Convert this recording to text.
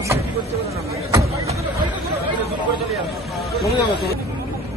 চলে যাবে।